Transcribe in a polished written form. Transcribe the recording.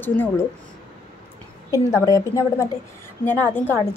എന്നേ ഉള്ളൂ. പിന്നെന്താ പറയുക, പിന്നെ അവിടെ മറ്റേ ഞാൻ ആദ്യം കാണിച്ചു.